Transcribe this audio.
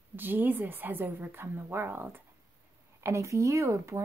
Jesus has overcome the world. And if you are born